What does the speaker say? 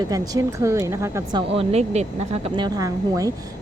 กันเช่นเคยนะคะ กับเสาออนเลขเด็ดนะคะ กับแนวทางหวย